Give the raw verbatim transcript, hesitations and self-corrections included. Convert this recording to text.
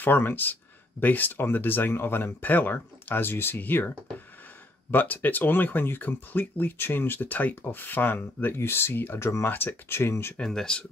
Performance based on the design of an impeller, as you see here, but it's only when you completely change the type of fan that you see a dramatic change in this.